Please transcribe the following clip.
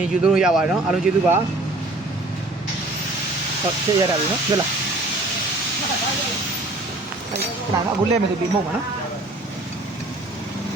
ယူသုံးလို့ရပါတယ်နော်အားလုံးကျေးဇူးပါ။ဟုတ်ချက်ရတာပြီနော်လွတ်လားခဏနော်အခုလဲမယ်ဆိုပြီးမှုတ်မှာနော်။